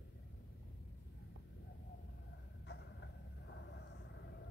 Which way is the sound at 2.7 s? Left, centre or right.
Left.